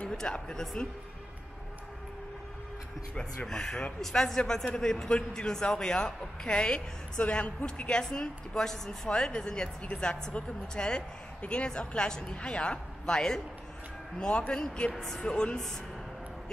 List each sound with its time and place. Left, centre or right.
0.1 s speech: centre
3.4 s a man's voice: centre
14.5 s a man's voice: left
15.0 s speech: centre
15.2 s a man's voice: left